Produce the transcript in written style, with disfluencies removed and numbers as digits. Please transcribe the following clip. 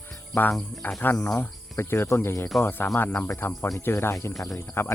บางท่านเนาะไปเจอต้นใหญ่ๆก็สามารถนำไปทำเฟอร์นิเจอร์ได้เช่นกันเลยนะครับ